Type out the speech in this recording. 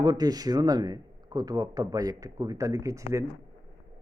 শিরোনামে কুতুব আফতাব ভাই একটা কবিতা লিখেছিলেন।